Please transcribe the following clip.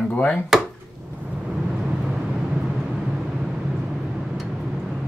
Going.